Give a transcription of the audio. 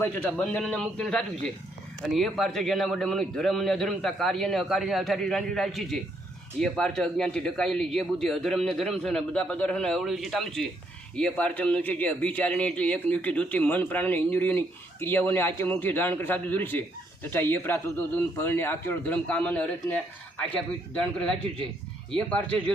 તથા બંધન અને મુક્તિનું સાધુ છે. અને એ પાર્થ જેના વડે મનુષ્ય ધર્મ અને અધર્મતા, કાર્ય અને અકાર્યને અથારી રાશિ છે. એ પાર્થ અજ્ઞાનથી ઢકાયેલી જે બુદ્ધિ અધર્મ ને ધર્મ છે અને બધા પદાર્થોને અવળી તામ છે. એ પાર્થ મનુષ્ય જે અભિચારણી એટલે એક નિષ્ઠ ધૂતી મન, પ્રાણ અને ઇન્દ્રિયોની ક્રિયાઓને આચમુખથી ધારણ કરી સાધુ દૂર છે. તથા એ પ્રાપ્ત ફળને આક્ષરો ધર્મ, કામ અને અરસને આશા ધારણ કરી રાખી છે. એ પાર્થ જે.